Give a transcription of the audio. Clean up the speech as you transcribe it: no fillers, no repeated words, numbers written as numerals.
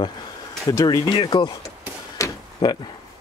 A dirty vehicle, but